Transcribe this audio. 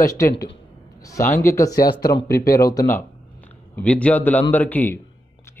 Assistant సాంఘిక శాస్త్రం prepare అవుతున్న విద్యార్థులందరికీ.